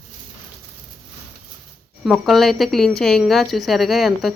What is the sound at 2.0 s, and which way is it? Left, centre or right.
Speech, centre.